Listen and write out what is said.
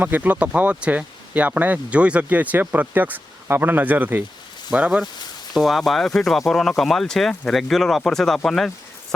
કેટલો તફાવત છે એ આપણે જોઈ શકીએ છીએ પ્રત્યક્ષ આપણે નજરથી, બરાબર? તો આ બાયોફિટ વાપરવાનો કમાલ છે. રેગ્યુલર વાપરશે તો આપણને.